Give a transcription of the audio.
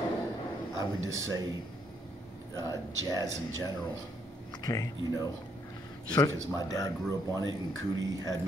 I would just say jazz in general. Okay. You know, just because my dad grew up on it and Cootie had